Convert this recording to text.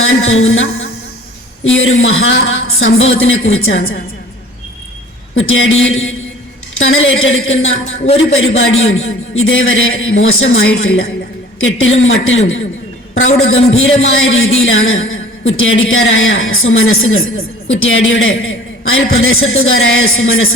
പോകുന്ന ഈ ഒരു മഹാസംഭവത്തിനെ കുറിച്ചാണ്. കുറ്റ്യാടിയിൽ തണലേറ്റെടുക്കുന്ന ഒരു പരിപാടിയും ഇതേവരെ മോശമായിട്ടില്ല. കെട്ടിലും മട്ടിലും പ്രൗഢഗംഭീരമായ രീതിയിലാണ് കുറ്റ്യാടിക്കാരായ സുമനസ്സുകൾ, കുറ്റ്യാടിയുടെ അയൽ പ്രദേശത്തുകാരായ സുമനസ്സുകൾ.